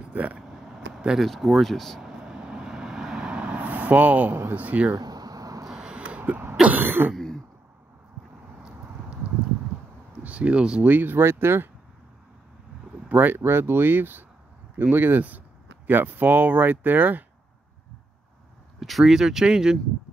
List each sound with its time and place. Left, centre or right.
0.0 s vehicle: right
0.4 s vehicle: centre
1.3 s speech: centre
2.0 s vehicle: centre; by 4.4 s right
4.6 s speech: right
4.9 s a sound: right
5.7 s a sound: centre
6.8 s throat clearing: right
10.2 s speech: right
10.9 s speech: right
13.1 s speech: right
18.8 s speech: centre